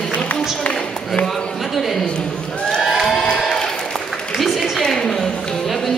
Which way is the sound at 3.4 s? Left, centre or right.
Centre.